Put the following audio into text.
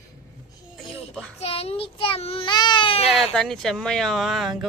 ஐயோப்பா. தண்ணி செம்மையாவா? அங்கே.